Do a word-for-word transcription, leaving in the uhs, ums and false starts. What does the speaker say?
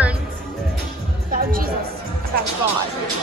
About Jesus. About God.